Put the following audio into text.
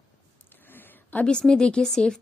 अब इसमें देखिए सेव।